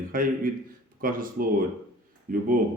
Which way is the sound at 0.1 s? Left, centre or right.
Right.